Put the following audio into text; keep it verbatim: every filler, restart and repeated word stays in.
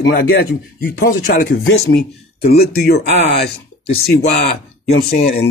When I get at you, you're supposed to try to convince me to look through your eyes to see why, you know what I'm saying, and